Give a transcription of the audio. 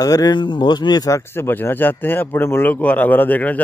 अगर इन मौसमी इफेक्ट से बचना चाहते हैं, अपने मुल्क को हरा भरा देखना।